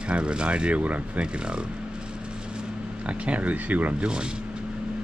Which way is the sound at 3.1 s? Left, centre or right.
Right.